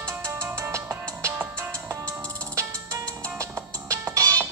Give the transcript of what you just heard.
(no speech)